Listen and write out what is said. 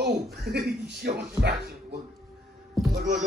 Oh, she almost smashed it. Look, look, look.